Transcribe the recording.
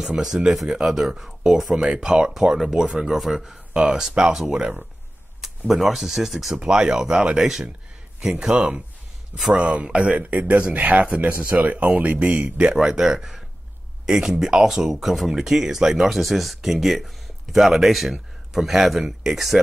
From a significant other or from a partner, boyfriend, girlfriend, spouse or whatever. But narcissistic supply, y'all, validation can come from, I said, it doesn't have to necessarily only be that right there. It can be also come from the kids. Like narcissists can get validation from having